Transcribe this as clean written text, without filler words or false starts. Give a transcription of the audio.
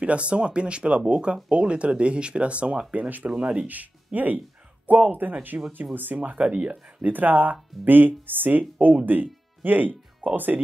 Respiração apenas pela boca ou letra D, respiração apenas pelo nariz. E aí? Qual a alternativa que você marcaria? Letra A, B, C ou D? E aí? Qual seria